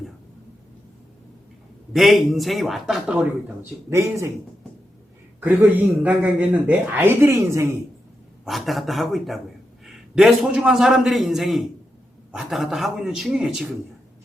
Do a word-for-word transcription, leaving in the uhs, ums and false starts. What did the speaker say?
내 인생이 왔다 갔다 거리고 있다고, 지금. 내 인생이. 그리고 이 인간관계는 내 아이들의 인생이 왔다 갔다 하고 있다고요. 내 소중한 사람들의 인생이 왔다 갔다 하고 있는 중이에요, 지금요.